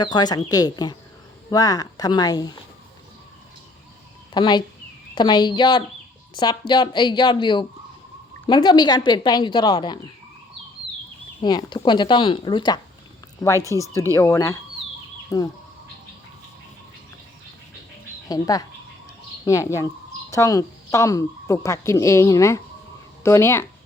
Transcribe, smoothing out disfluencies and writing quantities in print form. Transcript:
คอยสังเกตไง ว่าทำไม ยอด sub ยอดไอ้ยอดวิว มันก็มีการเปลี่ยนแปลงอยู่ตลอดอะ เนี่ย ทุกคนจะต้องรู้จัก YT Studio นะ เห็นปะ เนี่ย อย่างช่องต้อมปลูกผักกินเองเห็นไหม ตัวเนี้ย